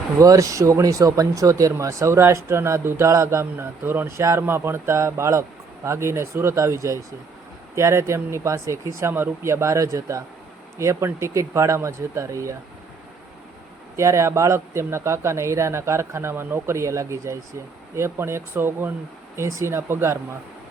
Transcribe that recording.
વર્ષ 1975માં સૌરાષ્ટ્રના દુધાળા ગામના ધોરણ 4માં ભણતા બાળક ભાગીને સુરત આવી જાય છે. ત્યારે તેમની પાસે ખિસ્સામાં રૂપિયા 12 જ હતા, એ પણ ટિકિટ ભાડામાં જતા રહ્યા. ત્યારે આ બાળક તેમના કાકાના હીરાના કારખાનામાં નોકરીએ લાગી જાય છે, એ પણ 179ના પગારમાં.